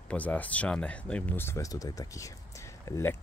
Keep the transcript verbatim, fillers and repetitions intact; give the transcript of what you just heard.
Pozaostrzane. No i mnóstwo jest tutaj takich lekkich.